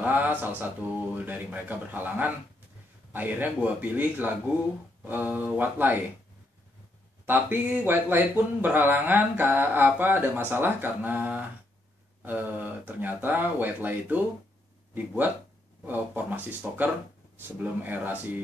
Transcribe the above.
Salah satu dari mereka berhalangan. Akhirnya gue pilih lagu White Lie. Tapi White Lie pun berhalangan, ada masalah karena ternyata White Lie itu dibuat formasi Stoker sebelum era si